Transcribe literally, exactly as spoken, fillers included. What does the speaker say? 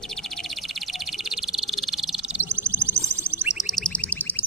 (no speech)